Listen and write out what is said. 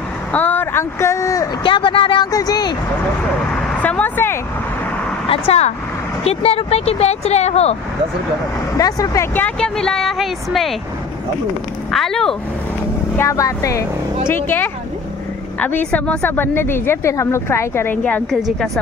और अंकल क्या बना रहे हो अंकल जी? समोसे। अच्छा, कितने रुपए की बेच रहे हो? 10 रुपये। 10 रुपये। क्या क्या मिलाया है इसमें? आलू। आलू, क्या बात है। ठीक है, अभी समोसा बनने दीजिए, फिर हम लोग ट्राई करेंगे अंकल जी का।